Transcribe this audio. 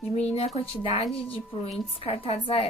diminuindo a quantidade de poluentes descartados a